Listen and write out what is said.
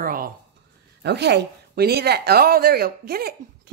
Okay, we need that. Oh, there we go. Get it.